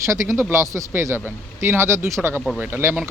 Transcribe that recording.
সাথে কিন্তু blouse piece পেয়ে যাবেন। 3200 টাকা পড়বে এটা, লেমন।